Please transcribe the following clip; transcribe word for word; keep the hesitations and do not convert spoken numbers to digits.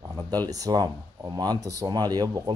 Waana dal Islaam oo maanta Soomaaliya boqol.